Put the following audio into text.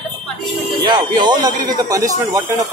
Yeah, we all agree with the punishment. What kind of